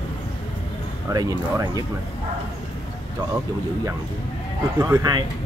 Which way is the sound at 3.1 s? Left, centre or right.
Centre.